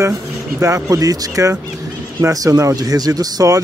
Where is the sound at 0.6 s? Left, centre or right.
Right.